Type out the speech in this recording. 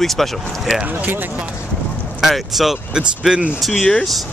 Week special. Yeah. All right, so it's been 2 years.